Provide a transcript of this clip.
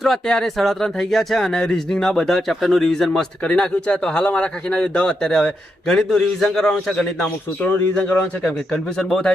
મિત્રો, અત્યારે 3:30 થઈ ગયા છે અને રિઝનિંગના બધા ચેપ્ટરનું રિવિઝન મસ્ત કરી નાખ્યું છે. તો હાલ મારા ખાખીના યોદ્ધાઓ, અત્યારે હવે ગણિતનું રિવિઝન કરવાનું છે. ગણિતના અમુક સૂત્રોનું રિવિઝન કરવાનું છે, કેમ કે કન્ફ્યુઝન બહુ થાય.